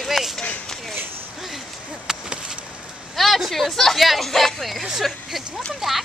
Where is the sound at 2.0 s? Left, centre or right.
Centre.